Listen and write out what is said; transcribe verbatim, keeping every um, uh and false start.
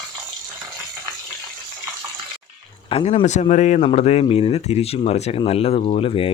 അങ്ങനെ മച്ചാന്മാരെ, നമ്മുടെ മീനിനെ തിരിച്ചും മറിച്ചൊക്കെ നല്ലതുപോലെ.